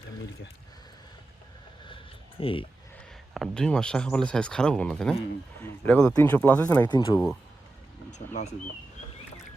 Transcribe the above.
এই আর 2 মাস রাখা পারলে সাইজ খারাপ হবো না, তাই না? এটা কত, 300 প্লাস হয়েছে নাকি 300 হবো? প্লাস হইব।